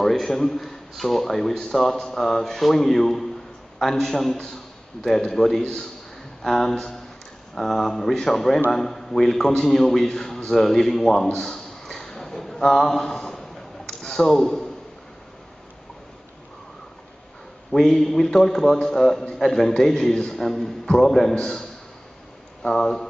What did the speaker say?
So I will start showing you ancient dead bodies, and Richard Breymann will continue with the living ones. So we will talk about the advantages and problems.